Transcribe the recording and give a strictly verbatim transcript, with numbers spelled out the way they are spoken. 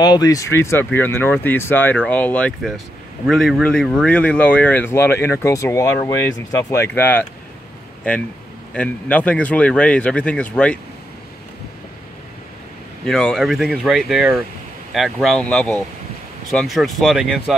All these streets up here on the northeast side are all like this. Really, really, really low area. There's a lot of intercoastal waterways and stuff like that. And, and nothing is really raised. Everything is right, you know, everything is right there at ground level. So I'm sure it's flooding inside.